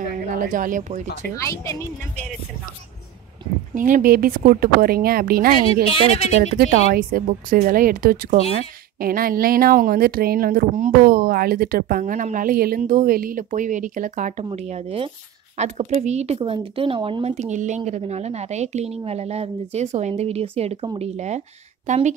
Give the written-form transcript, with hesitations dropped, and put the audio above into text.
நல்லா ஜாலியாக போயிடுச்சு. நீங்களும் பேபிஸ் கூப்பிட்டு போகிறீங்க அப்படின்னா எங்கள்கிட்ட வச்சுக்கிறதுக்கு டாய்ஸு, புக்ஸு இதெல்லாம் எடுத்து வச்சுக்கோங்க. ஏன்னா இல்லைன்னா அவங்க வந்து ட்ரெயினில் வந்து ரொம்ப அழுதுட்டு இருப்பாங்க. நம்மளால் எழுந்தும் வெளியில் போய் வேடிக்கைலாம் காட்ட முடியாது. அதுக்கப்புறம் வீட்டுக்கு வந்துட்டு நான் 1 மந்த் இங்கே இல்லைங்கிறதுனால நிறைய க்ளீனிங் வேலைலாம் இருந்துச்சு. ஸோ எந்த வீடியோஸும் எடுக்க முடியல. தம்பிக்கு.